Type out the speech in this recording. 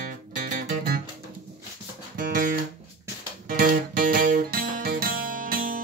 (no speech)